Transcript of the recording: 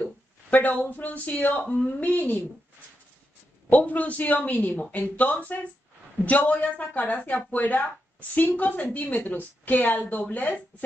Pero un fruncido mínimo. Un fruncido mínimo. Entonces, yo voy a sacar hacia afuera 5 centímetros, que al doblez